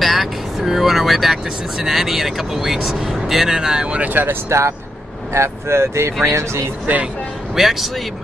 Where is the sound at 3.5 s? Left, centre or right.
Centre.